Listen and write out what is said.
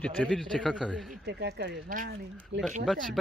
Vidite, vidite kakav je. Vidite kakav je mali. Baci,